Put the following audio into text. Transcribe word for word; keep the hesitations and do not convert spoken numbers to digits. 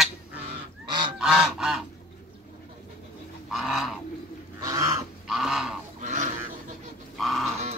(no speech)